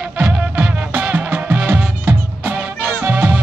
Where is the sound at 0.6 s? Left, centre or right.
Right.